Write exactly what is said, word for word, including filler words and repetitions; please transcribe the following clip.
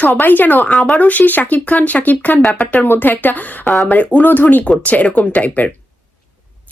সবাই যেন আবারও সেই শাকিব খান শাকিব খান ব্যাপারটার মধ্যে একটা মানে উলোধ্বনি করছে এরকম টাইপের।